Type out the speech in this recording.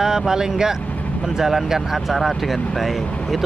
Paling enggak menjalankan acara dengan baik. Itu.